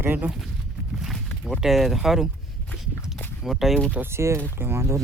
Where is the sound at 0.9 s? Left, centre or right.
Centre.